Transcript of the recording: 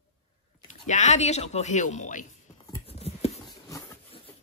Ja, die is ook wel heel mooi.